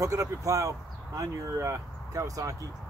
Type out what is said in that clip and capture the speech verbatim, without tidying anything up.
Hooking up your plow on your uh, Kawasaki.